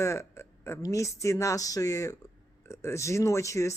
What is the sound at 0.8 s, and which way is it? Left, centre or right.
Speech, left.